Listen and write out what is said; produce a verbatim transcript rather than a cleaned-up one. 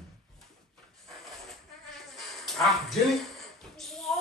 Ah, Jenny.